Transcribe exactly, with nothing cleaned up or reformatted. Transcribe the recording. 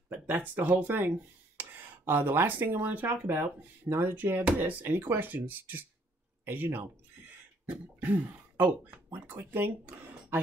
But that's the whole thing. Uh, the last thing I want to talk about, now that you have this, any questions, just as you know. Oh, one quick thing. I